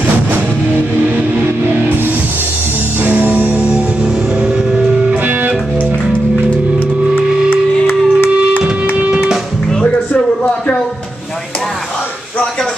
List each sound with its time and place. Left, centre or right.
3.0 s music: right
3.7 s music: centre
7.4 s music: left
8.9 s music: right